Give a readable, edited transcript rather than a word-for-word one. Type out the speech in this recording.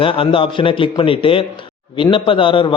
அந்த ஆப்ஷனை கிளிக் பண்ணிவிட்டு விண்ணப்பதாரர்.